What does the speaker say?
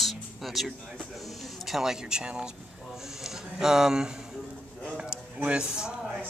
That's your kind of like your channels. With